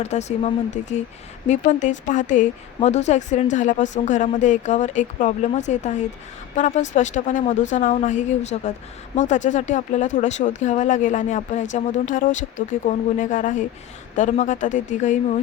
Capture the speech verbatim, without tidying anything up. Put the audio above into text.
करता सीमा म्हणते की मी पण तेच पाहते, मधूचा ॲक्सिडेंट झाल्यापासून घरामध्ये एकावर एक प्रॉब्लेमच येत आहेत, पण आपण स्पष्टपणे मधूचं नाव नाही घेऊ शकत. मग त्याच्यासाठी आपल्याला थोडा शोध घ्यावा लागेल आणि आपण याच्यामधून ठरवू शकतो की कोण गुन्हेगार आहे. तर मग आता ते तिघंही मिळून.